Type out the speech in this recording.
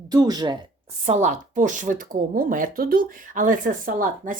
Дуже салат по швидкому методу, але це салат на